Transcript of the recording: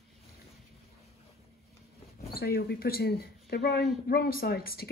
So you'll be putting the wrong sides together.